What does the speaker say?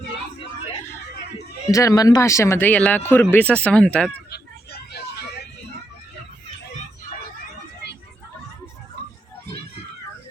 German भाषेमध्ये याला खुरबीस असं म्हणतात.